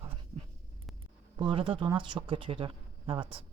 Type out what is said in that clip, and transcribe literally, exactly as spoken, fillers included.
Bu arada donat çok kötüydü. Evet.